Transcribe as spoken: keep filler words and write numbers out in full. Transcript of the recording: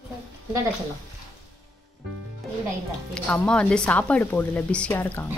இந்தாடா செல்லம். இருடா இருடா. அம்மா வந்து சாப்பாடு போடல, பிஸியாக இருக்காங்க.